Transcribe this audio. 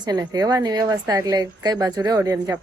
છે ને રહેવાની વ્યવસ્થા એટલે કઈ બાજુ રહેવાની જ્યાં.